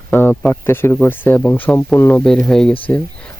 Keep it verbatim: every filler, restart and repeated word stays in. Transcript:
পাকতে শুরু করছে এবং সম্পূর্ণ বের হয়ে গেছে।